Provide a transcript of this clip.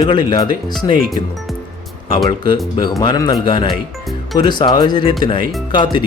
കളില്ലാതെ സ്നേഹിക്കുന്നു. അവൾക്ക് ബഹുമാനം നൽകാനായി ഒരു സാഹചര്യത്തിനായി കാത്തിരിക്കുന്നു.